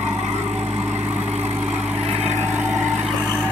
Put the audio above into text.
(no speech)